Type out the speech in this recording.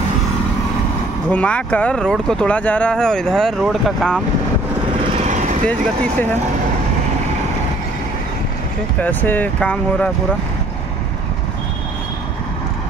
घुमा कर रोड को तोड़ा जा रहा है और इधर रोड का काम तेज गति से है। कैसे काम हो रहा है पूरा।